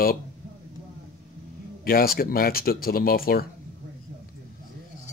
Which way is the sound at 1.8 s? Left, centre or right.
Left.